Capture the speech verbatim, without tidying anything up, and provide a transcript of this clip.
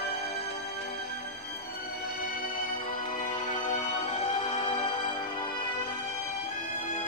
(no speech)